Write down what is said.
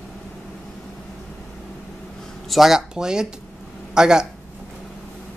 So I got.